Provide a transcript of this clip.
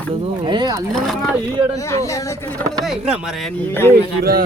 ಏ ಅಲ್ಲ ಕಣ, ಈ ಎಡಂಚು.